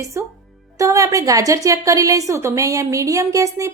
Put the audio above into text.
તો હવે આપણે ગાજર ચેક કરી લઈશું. તો મેં અહીંયા મીડિયમ ગેસની